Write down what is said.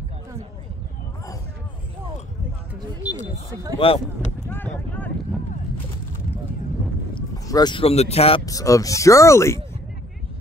Wow. Fresh from the taps of Shirley.